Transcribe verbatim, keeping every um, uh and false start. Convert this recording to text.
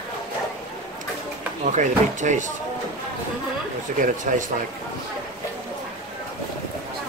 Okay, the big taste. What's it going to taste like?